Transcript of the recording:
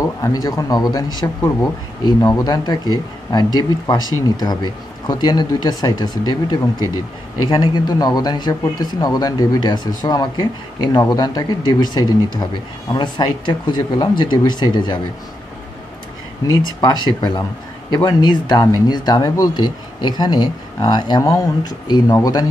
আমি যখন নগদান হিসাব করব, এই নগদানটাকে ডেবিট পাশেই নিতে হবে। খতিয়ানের দুইটা সাইড আছে, ডেবিট এবং ক্রেডিট। এখানে কিন্তু নগদান হিসাব করতেছি, নগদান ডেবিটে আছে, সো আমাকে এই নগদানটাকে ডেবিট সাইডে নিতে হবে। আমরা সাইডটা খুঁজে পেলাম যে ডেবিট সাইডে যাবে, নিজ পাশে পেলাম। এবার নিজ দামে, নিজ দামে বলতে এখানে অ্যামাউন্ট, এই নগদান।